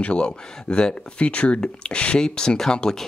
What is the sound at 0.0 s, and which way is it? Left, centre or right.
Speech, left.